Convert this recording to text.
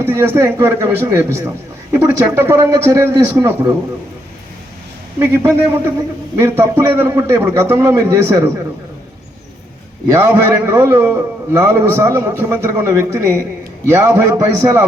చేస్తే enquiry commission వేపిస్తాం. ఇప్పుడు చట్టపరంగా చర్యలు తీసుకున్నప్పుడు మీకు ఇబ్బంది ఏముంటుంది? మీరు తప్పు లేదనుకుంటే ఇప్పుడు గతంలో మీరు చేశారు, 52 రోజులు 4 సార్లు ముఖ్యమంత్రిగా ఉన్న వ్యక్తిని 50 పైసల.